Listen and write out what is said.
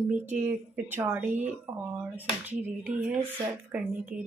की कचौड़ी और सब्जी रेडी है सर्व करने के।